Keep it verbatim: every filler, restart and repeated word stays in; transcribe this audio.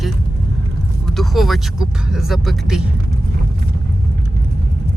В духовочку б запекти.